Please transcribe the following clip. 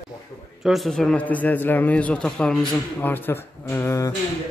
Görürsünüz, hörmətli izləyicilərimiz, otaqlarımızın artıq.